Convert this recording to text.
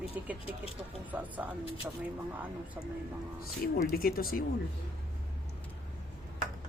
Dikit-dikit to kung saan saan, sa may mga ano, sa may mga Seawall, dikit to seawall.